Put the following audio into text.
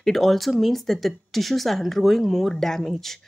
It also means that the tissues are undergoing more damage.